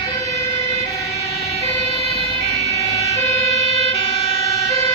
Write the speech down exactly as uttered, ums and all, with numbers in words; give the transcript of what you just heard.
(no speech)